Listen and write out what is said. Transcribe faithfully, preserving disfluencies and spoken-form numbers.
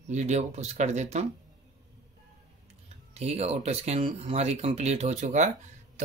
Video को push कर देता हूँ। ठीक है, ऑटो स्कैन हमारी कंप्लीट हो चुका है। तो।